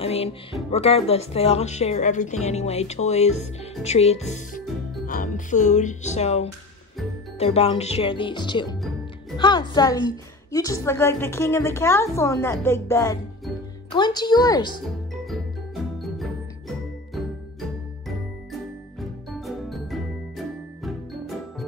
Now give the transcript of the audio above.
I mean, regardless, they all share everything anyway. Toys, treats, food, so they're bound to share these too. Huh, Sully? You just look like the king of the castle in that big bed. Go into yours.